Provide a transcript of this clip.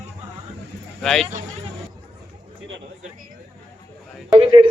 Right. Naveen Reddy.